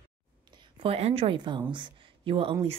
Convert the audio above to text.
For Android phones, you will only